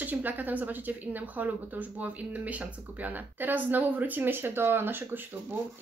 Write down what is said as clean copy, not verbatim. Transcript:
Trzecim plakatem zobaczycie w innym holu, bo to już było w innym miesiącu kupione. Teraz znowu wrócimy się do naszego ślubu.